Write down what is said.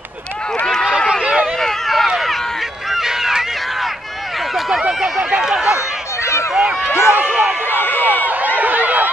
Go, go, go, go, go, go, go, go! Get outside! Get outside!